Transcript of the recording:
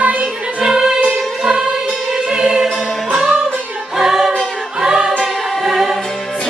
In a tree, in a tree, in a tree, blowing in a blowing in a blowing in a.